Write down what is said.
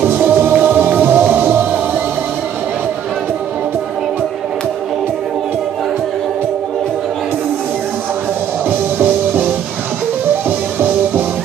(no speech)